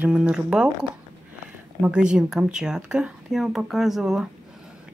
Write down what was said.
Мы на рыбалку. Магазин «Камчатка», я вам показывала.